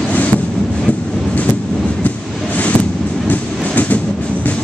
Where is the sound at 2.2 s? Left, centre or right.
Centre.